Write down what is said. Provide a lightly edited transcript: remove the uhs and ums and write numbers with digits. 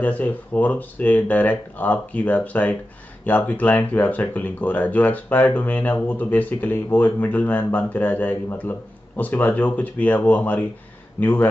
जैसे फोर्ब्स से डायरेक्ट आपकी वेबसाइट या आपकी क्लाइंट की वेबसाइट को लिंक हो रहा है। जो एक्सपायर्ड डोमेन है वो तो बेसिकली वो एक मिडल मैन बन के रह जाएगी, मतलब उसके बाद जो कुछ भी है वो हमारी न्यू।